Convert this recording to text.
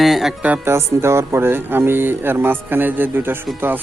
একটা প্যাচ দেওয়ার পরে আমি এর মাঝখানে যে দুইটা সুতো আছে।